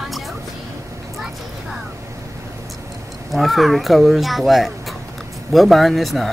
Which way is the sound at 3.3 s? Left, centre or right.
Centre.